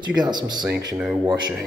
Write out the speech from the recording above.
You got some sinks, you know, wash your